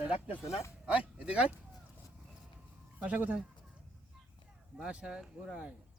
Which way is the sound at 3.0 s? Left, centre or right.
Right.